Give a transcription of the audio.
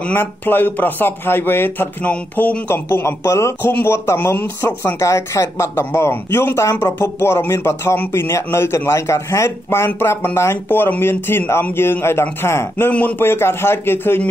កំណាត់ផ្លូវប្រសព Highway ស្ថិតក្នុងភូមិកំពង់អំពិល ឃុំវត្តតាមឹម ស្រុកសង្កែ ខេត្តបាត់ដំបង។ យោងតាមប្រភពព័ត៌មានបឋមពីអ្នកនៅកន្លែងកើតហេតុ បានប្រាប់បណ្ដាញព័ត៌មាន TNM យើងឲ្យដឹងថា នៅមុនពេលកើតហេតុគេឃើញ